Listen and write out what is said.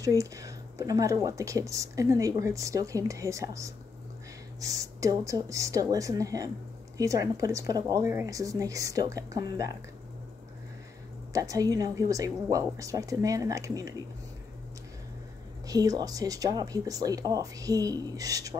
Streak, but no matter what, the kids in the neighborhood still came to his house. Still listened to him. He threatened to put his foot up all their asses, and they still kept coming back. That's how you know he was a well-respected man in that community. He lost his job. He was laid off. He struggled.